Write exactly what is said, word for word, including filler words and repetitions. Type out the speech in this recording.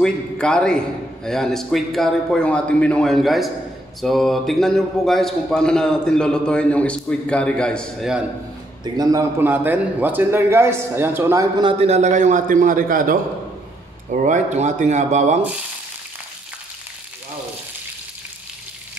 Squid curry. Ayan, squid curry po yung ating menu ngayon guys. So, tignan nyo po guys kung paano na natin lulutuin yung squid curry guys. Ayan, tignan na lang po natin. Watch and learn guys. Ayan, so unahin po natin lalagay yung ating mga rekado. Alright, yung ating uh, bawang. Wow.